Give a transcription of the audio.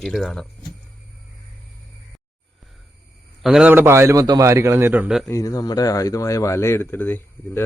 ഇത് കാണാം. അങ്ങനെ നമ്മുടെ പായൽ മൊത്തം വാരി കളഞ്ഞിട്ടുണ്ട്. ഇനി നമ്മുടെ ആയുധമായ വല എടുത്തിട്ട് ഇതിന്റെ